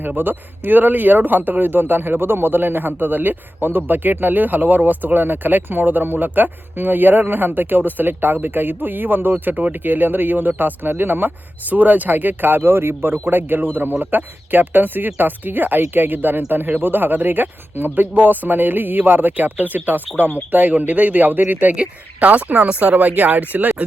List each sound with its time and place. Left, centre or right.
0.2 s speech: right